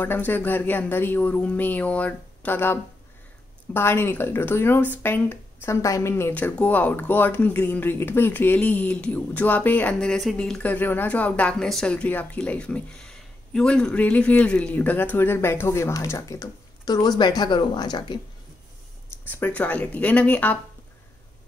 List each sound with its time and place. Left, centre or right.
0.0 s speech: left
5.8 s a woman's voice: left
6.3 s speech: centre
9.9 s speech: centre
10.6 s speech: left
19.2 s speech: left